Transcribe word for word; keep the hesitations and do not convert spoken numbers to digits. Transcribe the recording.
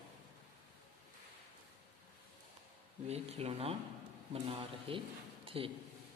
वे खिलौना बना रहे थे।